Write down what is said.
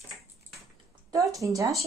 4 fincan.